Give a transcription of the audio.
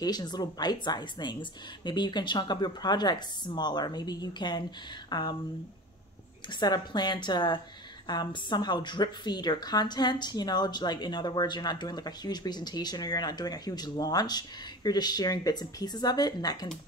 Little bite-sized things. Maybe you can chunk up your projects smaller. Maybe you can set a plan to somehow drip feed your content, you know, like in other words, you're not doing like a huge presentation or you're not doing a huge launch. You're just sharing bits and pieces of it, and that can